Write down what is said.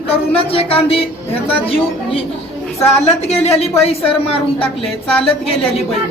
करूनच एखादी ह्याचा जीव चालत गेलेली बाई सर मारून टाकले, चालत गेलेली बाई.